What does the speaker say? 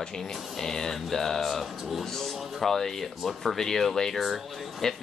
Watching, and we'll probably look for video later. If